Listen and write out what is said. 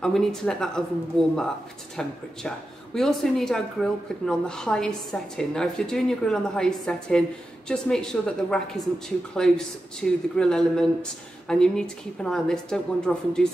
And we need to let that oven warm up to temperature. We also need our grill pudding on the highest setting. Now, if you're doing your grill on the highest setting, just make sure that the rack isn't too close to the grill element, and you need to keep an eye on this. Don't wander off and do